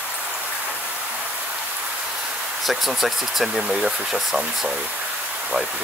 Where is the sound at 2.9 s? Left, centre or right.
Centre.